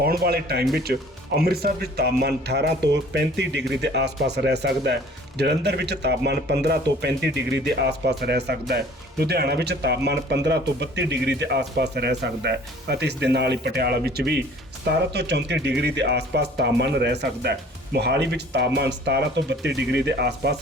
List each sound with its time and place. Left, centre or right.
0.0 s speech: right